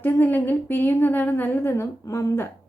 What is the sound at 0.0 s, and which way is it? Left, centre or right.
A woman's voice, left.